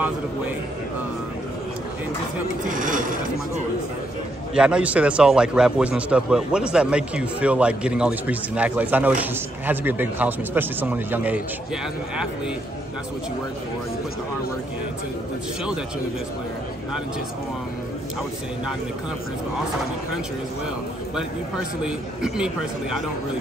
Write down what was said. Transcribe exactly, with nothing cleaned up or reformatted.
Positive way, uh, and just help the team, really. That's my goal is. Yeah, I know you say that's all like Ratboys and stuff, but what does that make you feel like getting all these preseason accolades? I know it just has to be a big accomplishment, especially someone at a young age. Yeah, as an athlete, that's what you work for. You put the hard work in to, to show that you're the best player, not in just, um, I would say not in the conference, but also in the country as well. But you personally, me personally, I don't really